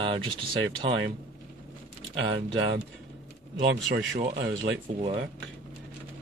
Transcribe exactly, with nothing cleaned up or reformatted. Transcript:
Uh, just to save time. And um, long story short, I was late for work.